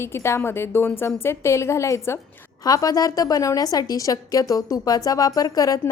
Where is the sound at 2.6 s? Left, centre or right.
Left.